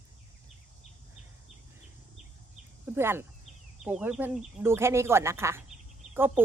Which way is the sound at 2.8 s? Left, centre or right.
Centre.